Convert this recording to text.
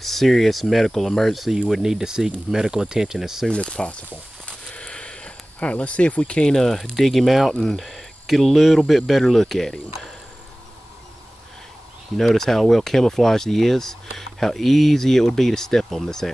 Serious medical emergency. You would need to seek medical attention as soon as possible. All right, let's see if we can dig him out and get a little bit better look at him. You notice how well camouflaged he is, how easy it would be to step on this